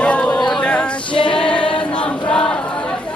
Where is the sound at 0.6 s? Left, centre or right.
Left.